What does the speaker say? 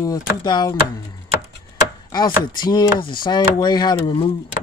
2000, I said 10s the same way, how to remove.